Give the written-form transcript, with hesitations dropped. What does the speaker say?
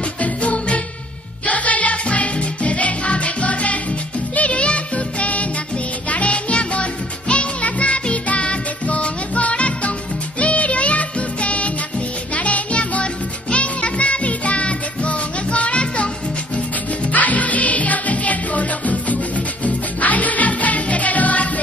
Perfume. Yo soy la fuente, déjame correr. Lirio y azucena te daré mi amor en las navidades con el corazón. Lirio y azucena te daré mi amor en las navidades con el corazón. Hay un lirio que el tiempo lo consume, hay una fuente que lo hace.